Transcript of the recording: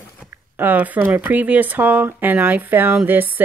from a previous haul, and I found this